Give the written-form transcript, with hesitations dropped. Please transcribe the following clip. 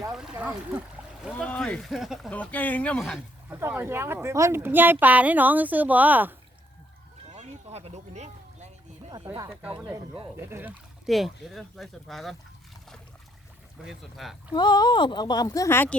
โอ้ยตัวเก่งนะมัน มันใหญ่ป่าในหนองซื้อบ่ มีปลาดุกนี่ ติ เดี๋ยวไล่สดผ้าก่อน บ่เห็นสดผ้า โอ้เอาบ่คือหากิน